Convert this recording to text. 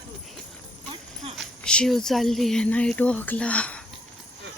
शिव चालली आहे नाईट वॉकला.